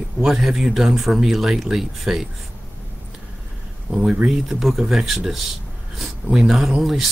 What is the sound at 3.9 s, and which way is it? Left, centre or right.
Speech, centre.